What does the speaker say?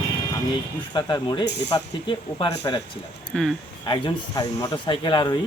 আমি এই কুশপাতার মোড়ে এপার থেকে ওপারে পেরাচ্ছিলাম। একজন মোটর সাইকেল আরোহী।